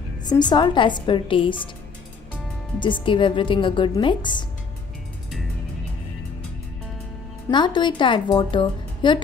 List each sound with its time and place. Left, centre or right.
0.2 s speech: centre
2.8 s speech: centre
7.4 s speech: centre